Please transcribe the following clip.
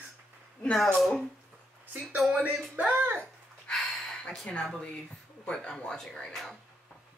No. She throwing it back. I cannot believe what I'm watching right now.